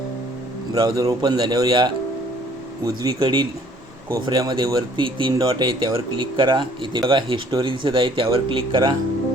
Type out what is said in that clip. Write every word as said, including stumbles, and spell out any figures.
Browser open झाल्यावर या उजवीकडील कोपऱ्यामध्ये वरती तीन डॉट आहे, त्यावर क्लिक करा. इथे बघा, हिस्टोरी दिसत आहे, त्यावर क्लिक करा.